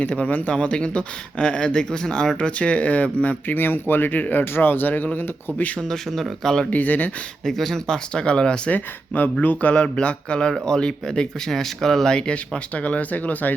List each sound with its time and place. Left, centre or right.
0.0 s speech: left
2.5 s speech: left
5.9 s speech: centre
6.7 s speech: left
7.4 s speech: centre
8.7 s speech: left